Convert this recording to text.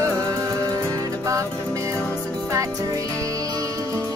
Above the mills and factories.